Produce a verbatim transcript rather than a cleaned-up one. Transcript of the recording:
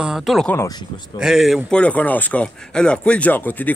Tu lo conosci questo? Eh, un po' lo conosco. Allora, quel gioco ti dico.